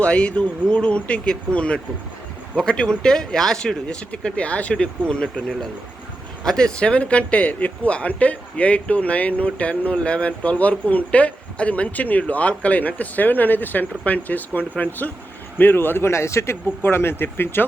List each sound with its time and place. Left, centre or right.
0.0 s speech: centre
6.4 s speech: centre; by 17.7 s left